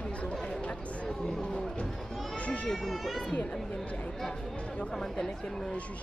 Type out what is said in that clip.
Prison ay at ñu jugé guñu ko. Est-ce que yéen am ngeen ci ay cas yoo xamante ne kenn jugé?